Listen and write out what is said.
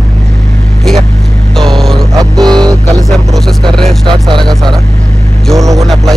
ठीक है। तो अब कल से हम प्रोसेस कर रहे हैं स्टार्ट सारा का सारा, जो लोगों ने अप्लाई।